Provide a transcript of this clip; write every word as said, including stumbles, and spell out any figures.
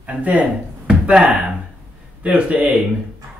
And then, bam, there's the aim.